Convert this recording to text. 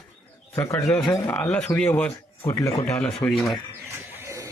सकाळचं असं आला सूर्य वर, कुठलं कुठं आला सूर्य वर.